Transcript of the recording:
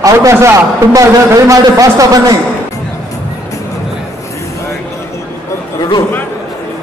ಅವಕಾಶ ತುಂಬಾ ಇದೆ, ದಯಮಾಡಿ ಫಾಸ್ಟ್ ಬನ್ನಿ.